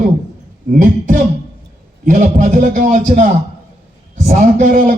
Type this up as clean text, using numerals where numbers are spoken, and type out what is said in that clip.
నిత్యం ఇలా ప్రజలకు కావాల్సిన సహకారాల.